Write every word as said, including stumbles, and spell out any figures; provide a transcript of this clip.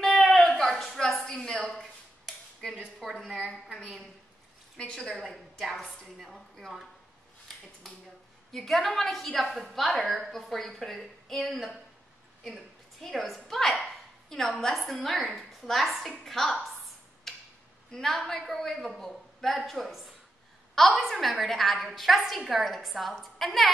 Milk, our trusty milk. I'm gonna just pour it in there. I mean, make sure they're like doused in milk. We want it to be milk. You're gonna wanna heat up the butter before you put it in the, in the potatoes, but, you know, lesson learned, plastic cups. Not microwavable. Bad choice. Always remember to add your trusty garlic salt, and then